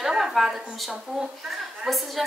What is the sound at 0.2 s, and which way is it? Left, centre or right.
A woman's voice, centre.